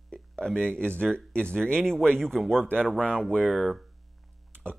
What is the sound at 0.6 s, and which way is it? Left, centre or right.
Speech, left.